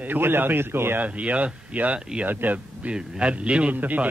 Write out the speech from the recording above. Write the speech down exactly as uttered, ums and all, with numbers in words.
Two lads, yeah, yeah, yeah, yeah. The, Add fuel to fire.